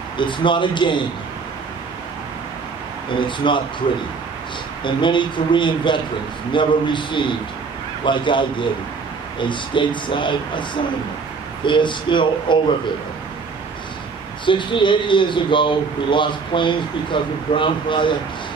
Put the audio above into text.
It's not a game, and it's not pretty. And many Korean veterans never received, like I did, a stateside assignment. They are still over there. 68 years ago, we lost planes because of ground fire.